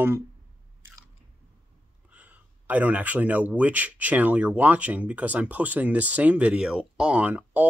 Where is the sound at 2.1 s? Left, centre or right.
Right.